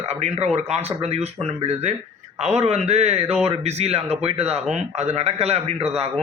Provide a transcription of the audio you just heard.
அப்படின்ற ஒரு கான்செப்ட் வந்து யூஸ் பண்ணும் பொழுது அவர் வந்து ஏதோ ஒரு பிஸியில் அங்கே போயிட்டதாகவும் அது நடக்கலை அப்படின்றதாகவும்.